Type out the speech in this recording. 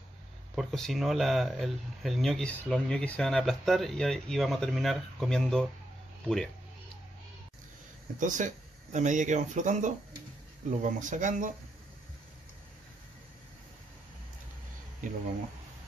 Porque si no, los ñoquis se van a aplastar y vamos a terminar comiendo puré. Entonces, a medida que van flotando, los vamos sacando y los vamos.